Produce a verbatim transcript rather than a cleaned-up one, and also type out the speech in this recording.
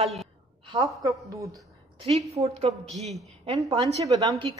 Half cup दूध, three fourth cup ghee and पाँच छः बादाम की।